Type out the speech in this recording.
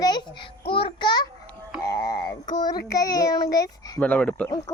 Guys, കൂർക്ക ചെയ്യണം guys. വിളവെടുപ്പ്.